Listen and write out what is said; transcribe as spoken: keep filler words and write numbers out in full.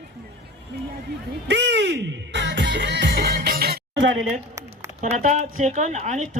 तीन झालेले आहेत, पण आता सेकंड आणि.